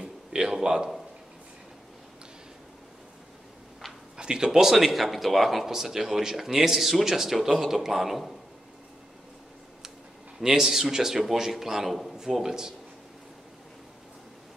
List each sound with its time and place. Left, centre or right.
0.0 s a sound: right
4.2 s a man's voice: centre
10.4 s a man's voice: centre